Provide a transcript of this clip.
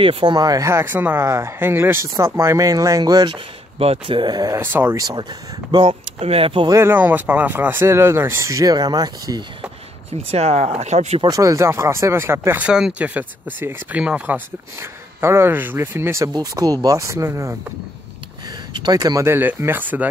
For my accent, English, it's not my main language, but sorry, sorry. Bon, mais pour vrai, là, on va se parler en français, là, d'un sujet vraiment qui me tient à cœur. Puis j'ai pas le choix de le dire en français parce qu'il y a personne qui a fait ça, s'est exprimé en français. Alors là, je voulais filmer ce beau school bus, là. C'est peut-être le modèle Mercedes.